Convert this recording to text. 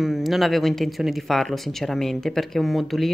Non avevo intenzione di farlo sinceramente, perché un modulino